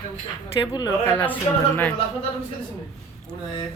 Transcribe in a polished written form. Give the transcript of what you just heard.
টেবুলের colour সুন্দর নাই।